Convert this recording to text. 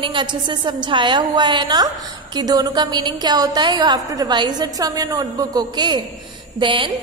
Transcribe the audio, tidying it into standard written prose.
अच्छे से समझाया हुआ है ना कि दोनों का मीनिंग क्या होता है। You have to revise it from your notebook, okay? Then.